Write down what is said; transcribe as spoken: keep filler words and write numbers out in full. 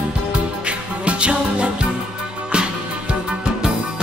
그거 엄청난 게 아니에요.